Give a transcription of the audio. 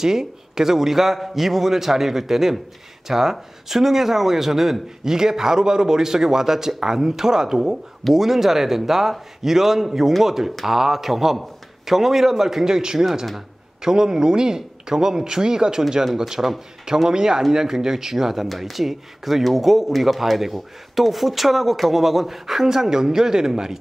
그래서 우리가 이 부분을 잘 읽을 때는, 자, 수능의 상황에서는 이게 바로바로 머릿속에 와닿지 않더라도 뭐는 잘해야 된다? 이런 용어들. 아, 경험. 경험이란 말 굉장히 중요하잖아. 경험론이, 경험주의가 존재하는 것처럼 경험이냐 아니냐 굉장히 중요하단 말이지. 그래서 요거 우리가 봐야 되고, 또 후천하고 경험하고는 항상 연결되는 말이지.